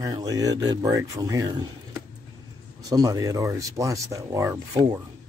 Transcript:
Apparently it did break from here. Somebody had already spliced that wire before.